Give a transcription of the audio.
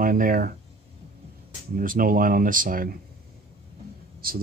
Line there, and there's no line on this side. So